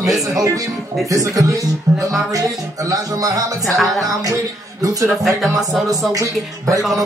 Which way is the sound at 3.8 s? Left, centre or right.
Centre.